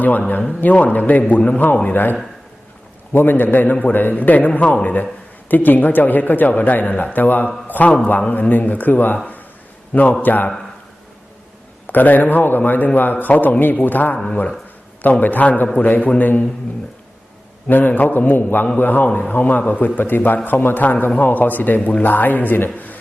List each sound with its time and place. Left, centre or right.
0.6 s a man's voice: left
11.9 s speech: left
14.3 s a man's voice: left
17.7 s a man's voice: left